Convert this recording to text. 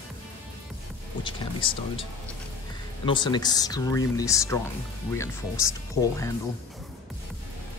which can be stowed, and also an extremely strong reinforced hall handle.